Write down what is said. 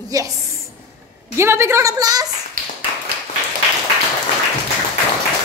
Yes. Give a big round of applause.